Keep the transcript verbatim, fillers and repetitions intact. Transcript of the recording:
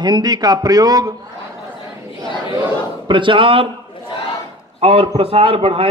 हिंदी का प्रयोग, प्रचार और प्रसार बढ़ाएं।